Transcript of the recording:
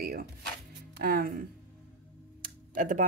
You. At the bottom.